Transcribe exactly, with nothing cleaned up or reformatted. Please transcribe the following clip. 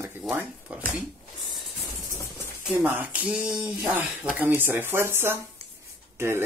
Qué guay, por fin. ¿Qué más aquí? Ah, la camisa de fuerza, que.